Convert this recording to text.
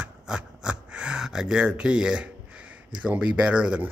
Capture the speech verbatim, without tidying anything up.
I guarantee you it's gonna be better than